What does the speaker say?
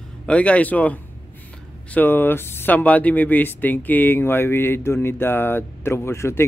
Okay guys, so somebody maybe is thinking why we don't need the troubleshooting.